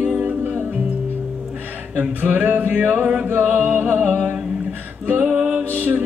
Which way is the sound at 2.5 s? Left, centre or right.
Right.